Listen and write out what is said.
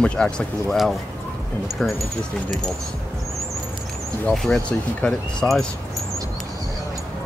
Which acts like a little L in the current existing J-bolts. Be all thread so you can cut it to size.